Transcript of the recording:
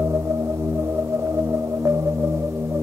(no speech)